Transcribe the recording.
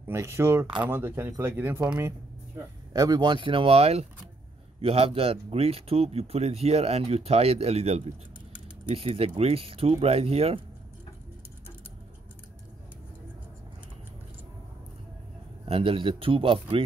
Make sure, Armando, can you plug it in for me? Sure. Every once in a while, you have the grease tube, you put it here and you tie it a little bit. This is the grease tube right here. And there is a tube of grease.